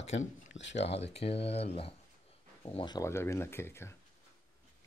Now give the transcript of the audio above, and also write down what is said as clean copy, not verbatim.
لكن الأشياء هذه كلها، وما شاء الله جايبين لنا كيكة.